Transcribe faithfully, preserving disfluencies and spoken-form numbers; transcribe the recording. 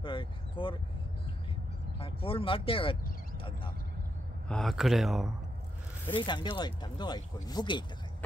그 구월, 한 구월 말 때가 안 나. 아, 그래요. 그래 당도가, 당도가 있고, 무게 있다.